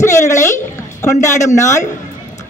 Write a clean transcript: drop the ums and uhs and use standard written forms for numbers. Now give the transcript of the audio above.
ஆசிரியர்களை கொண்டாடும் நாள்.